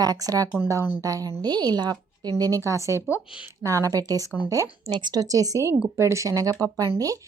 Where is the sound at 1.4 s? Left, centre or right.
Right.